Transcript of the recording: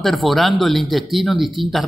Perforando el intestino en distintas